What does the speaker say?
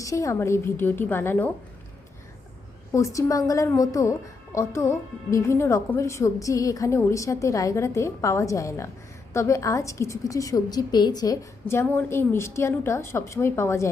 সেই আমার এই ভিডিওটি বানানো। পশ্চিমবাংলার মতো অত বিভিন্ন রকমের সবজি এখানে উড়িষ্যাতে রায়গড়াতে পাওয়া যায় না। তবে আজ কিছু কিছু সবজি পেয়েছে, যেমন এই মিষ্টি আলুটা সবসময় পাওয়া যায়।